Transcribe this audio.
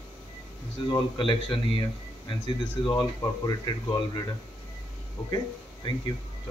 This is all collection here, and see, this is all perforated gallbladder. Okay, thank you.